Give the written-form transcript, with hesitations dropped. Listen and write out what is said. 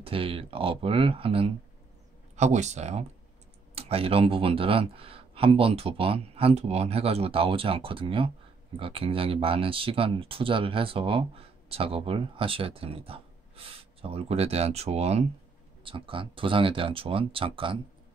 Detail up을 하고 있어요. 이런 부분들은 한 번, 두 번, 한두 번 해가지고 나오지 않거든요. 그러니까 굉장히 많은 시간을 투자를 해서 작업을 하셔야 됩니다. 자, 얼굴에 대한 조언 잠깐, 두상에 대한 조언 잠깐.